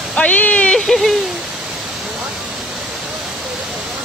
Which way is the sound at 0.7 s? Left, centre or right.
Centre.